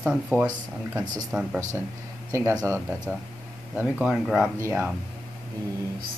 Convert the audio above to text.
Force and consistent pressing. I think that's a lot better. Let me go and grab the